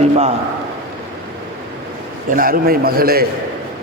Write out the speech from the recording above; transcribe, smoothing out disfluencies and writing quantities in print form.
என் அருமை மகளே,